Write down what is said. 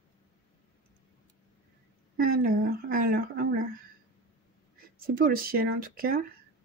Alors, oh là. C'est beau le ciel en tout cas.